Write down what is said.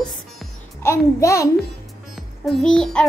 And then we